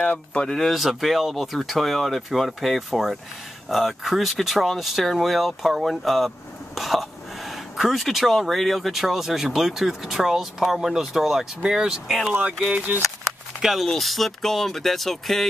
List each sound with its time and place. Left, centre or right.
0.0 s speech: left
0.6 s speech: centre
12.1 s speech: centre
12.7 s speech: right
13.6 s speech: centre